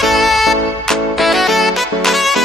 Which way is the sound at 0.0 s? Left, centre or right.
Centre.